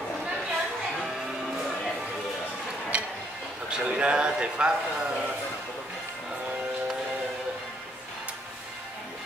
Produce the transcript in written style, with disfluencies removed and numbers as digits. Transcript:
Thật sự ra thầy Pháp.